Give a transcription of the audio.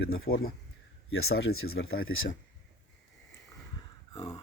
Форма. Є саджанці, звертайтеся.